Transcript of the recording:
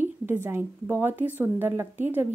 Design बहुत ही सुंदर लगती है जब।